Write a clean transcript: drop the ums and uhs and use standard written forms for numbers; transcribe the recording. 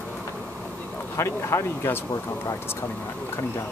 How do you guys work on practice cutting down?